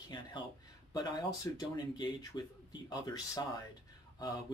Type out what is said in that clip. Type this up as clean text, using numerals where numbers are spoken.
Can't help. But I also don't engage with the other side.